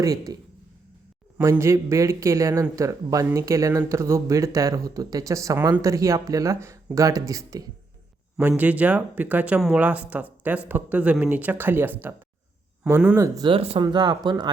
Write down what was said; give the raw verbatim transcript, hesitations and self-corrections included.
येते. म्हणजे बेड केल्यानंतर, बांधणी केल्यानंतर जो बेड तयार होतो त्याच्या समांतर ही आपल्याला गाठ दिसते. म्हणजे ज्या पिकाच्या मुळा असतात त्याच फक्त जमिनीच्या खाली असतात. म्हणूनच जर समजा आपण.